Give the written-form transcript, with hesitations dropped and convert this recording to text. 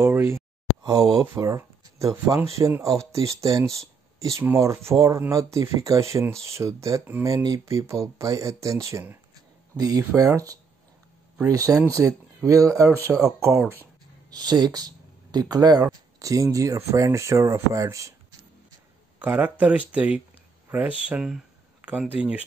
However, the function of this tense is more for notification so that many people pay attention. The events presented will also occur. 6. Declare change adventure affairs. Characteristic present continuous.